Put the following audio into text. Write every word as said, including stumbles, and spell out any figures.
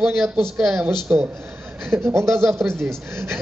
Не отпускаем, вы что? Он до завтра здесь.